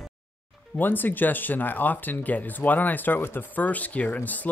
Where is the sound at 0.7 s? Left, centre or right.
Left.